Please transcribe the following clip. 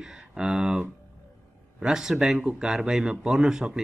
राष्ट्र ब्याङ्कको कारबाहीमा पर्न सक्ने।